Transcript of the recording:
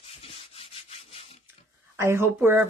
I hope wherever